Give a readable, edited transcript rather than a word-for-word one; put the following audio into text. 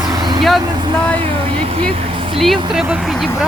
Я не знаю, яких слів треба підібрати.